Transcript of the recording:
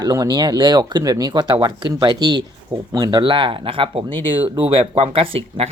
ลงวันนี้เลื้อยออกขึ้นแบบนี้ก็ตวัดขึ้นไปที่ 60,000 ดอลลาร์นะครับผมนี่ดูแบบความคลาสสิกนะ